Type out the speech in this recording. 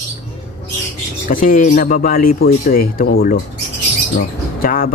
Kasi nababali po ito eh, itong ulo, no? Tsaka